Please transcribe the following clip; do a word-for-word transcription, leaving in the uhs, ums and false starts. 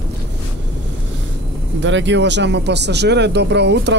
Дорогие уважаемые пассажиры, доброе утро.